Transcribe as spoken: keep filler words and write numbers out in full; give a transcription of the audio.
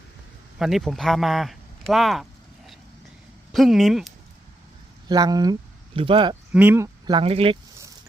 วันนี้ผมพามาล่า ผึ้งมิ้ม รังหรือว่ามิ้มรังเล็ก